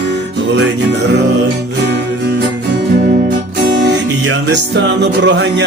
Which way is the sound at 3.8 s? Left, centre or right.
Right.